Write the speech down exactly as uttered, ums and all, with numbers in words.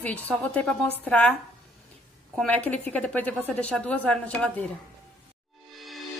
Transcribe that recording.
Vídeo, só voltei pra mostrar como é que ele fica depois de você deixar duas horas na geladeira.